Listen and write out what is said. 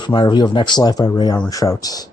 For my review of Next Life by Rae Armantrout.